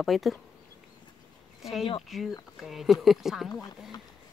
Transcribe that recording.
Apa itu? Keju, keju, sangu atau.